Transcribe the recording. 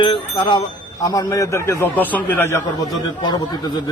তারা আমার মেয়েদেরকে দর্শন করে ইয়া করবো যদি পরবর্তীতে যদি।